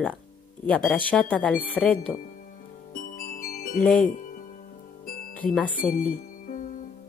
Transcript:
E abbracciata dal freddo, lei rimase lì.